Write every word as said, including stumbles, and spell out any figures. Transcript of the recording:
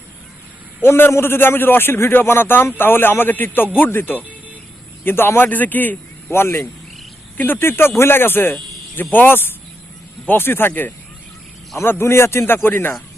অন্যের মতো যদি আমি যদি অশ্লীল ভিডিও বানাতাম, তাহলে আমাকে টিকটক গুড দিত, কিন্তু আমার দিছে কি ওয়ার্নিং। কিন্তু টিকটক ভুলে গেছে যে বস বসই থাকে, আমরা দুনিয়ার চিন্তা করি না।